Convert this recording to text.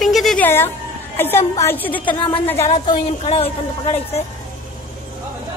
पिंकी दीदी आया ऐसे ऐसे देख कितना मन नजारा तो हम खड़ा हो पकड़ ऐसे।